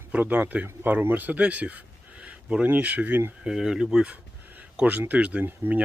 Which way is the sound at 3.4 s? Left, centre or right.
Centre.